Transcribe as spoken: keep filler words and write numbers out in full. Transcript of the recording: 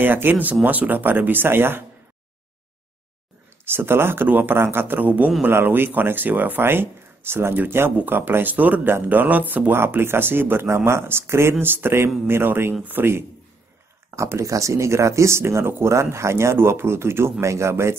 Yakin semua sudah pada bisa ya. Setelah kedua perangkat terhubung melalui koneksi WiFi, selanjutnya buka Play Store dan download sebuah aplikasi bernama Screen Stream Mirroring Free. Aplikasi ini gratis dengan ukuran hanya dua puluh tujuh megabyte.